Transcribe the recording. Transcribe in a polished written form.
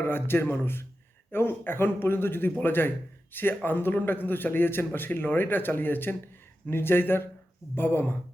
রাজ্যের মানুষ। এবং এখন পর্যন্ত যদি বলা যায়, সে আন্দোলনটা কিন্তু চালিয়েছেন বা সেই লড়াইটা চালিয়ে যাচ্ছেন নির্যাতিতার বাবা মা।